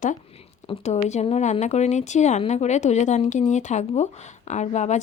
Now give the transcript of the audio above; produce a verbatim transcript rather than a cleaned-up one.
তো ওই জন্য রান্না করে নিচ্ছি। রান্না করে তোজোতানকে নিয়ে থাকবো। আর বাবা।